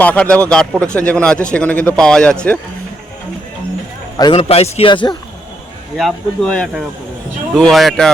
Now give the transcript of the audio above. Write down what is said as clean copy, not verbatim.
পাখার দেখো guard protection যেগুলো আছে সেগুলো কিন্তু পাওয়া যাচ্ছে। আর এগুলো প্রাইস কি আছে? ये आपको 2000 টাকা পড়েगा। 2000 টাকা।